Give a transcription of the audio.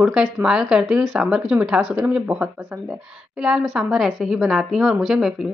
गुड़ का इस्तेमाल करती हूँ। सांभर की जो मिठास होती है ना, मुझे बहुत पसंद है। फिलहाल मैं सांभर ऐसे ही बनाती हूँ और मुझे महफिल।